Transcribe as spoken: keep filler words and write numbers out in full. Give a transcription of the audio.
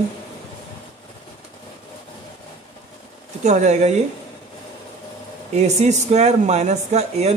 तो क्या हो जाएगा ये ए सी स्क्वायर माइनस का ए एल।